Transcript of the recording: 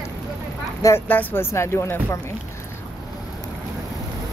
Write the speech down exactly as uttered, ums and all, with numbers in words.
That, that's what's not doing it for me.